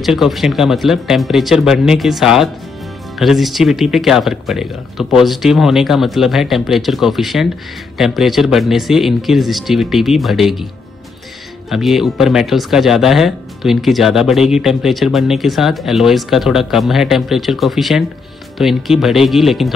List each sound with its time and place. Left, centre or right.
0.0 s speech: centre
11.7 s speech: centre